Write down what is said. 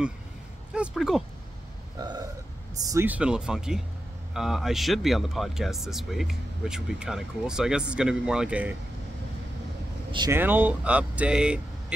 That's pretty cool. Sleep's been a little funky. I should be on the podcast this week, which will be kind of cool. So I guess it's going to be more like a channel update.